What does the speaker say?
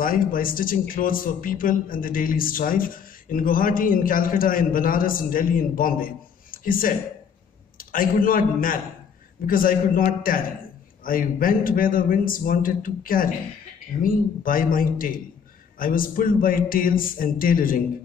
By stitching clothes for people and the daily strife in Guwahati, in Calcutta, in Banaras, in Delhi, in Bombay. He said, I could not marry because I could not tarry. I went where the winds wanted to carry me by my tail. I was pulled by tails and tailoring.